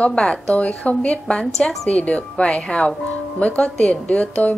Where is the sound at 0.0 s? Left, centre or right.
Left.